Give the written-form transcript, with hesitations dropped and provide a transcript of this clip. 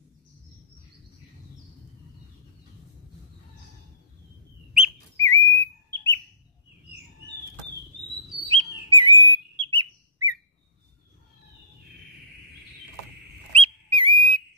(no speech)